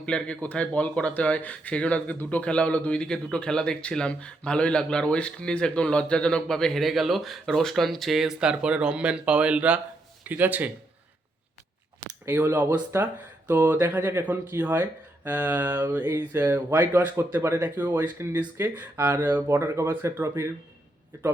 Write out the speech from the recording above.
প্লেয়ারকে কোথায় বল করাতে হয়, সেই জন্য আজকে দুটো খেলা হলো, দুই দিকে দুটো খেলা দেখছিলাম, ভালোই লাগলো। আর ওয়েস্ট ইন্ডিজ একদম লজ্জাজনকভাবে হেরে গেল, রোস্টন চেস, তারপরে রোভম্যান পাওয়েলরা, ঠিক আছে, এই হলো অবস্থা। তো দেখা যাক এখন কি হয়, এই হোয়াইট ওয়াশ করতে পারে নাকি ওয়েস্ট ইন্ডিজকে। আর বর্ডার গাভাস্কার ট্রফির।